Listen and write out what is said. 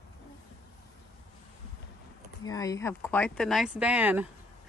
Yeah, you have quite the nice van.